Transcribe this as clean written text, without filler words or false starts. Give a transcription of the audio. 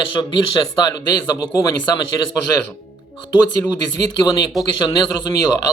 Що більше 100 людей заблоковані саме через пожежу. Хто ці люди, звідки вони, поки що не зрозуміло.